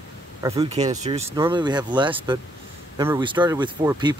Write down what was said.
Our food canisters. Normally we have less, but remember we started with 4 people.